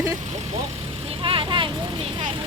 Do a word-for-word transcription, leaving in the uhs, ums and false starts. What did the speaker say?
นี่ค่ะถ่ายมุมนี่ถ่าย